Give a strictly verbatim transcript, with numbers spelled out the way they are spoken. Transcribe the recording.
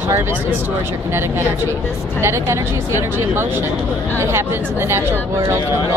Harvest and stores your kinetic energy. Kinetic energy is the energy of motion. It happens in the natural world from